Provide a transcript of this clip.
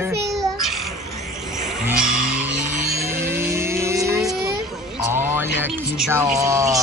Olha que da hora.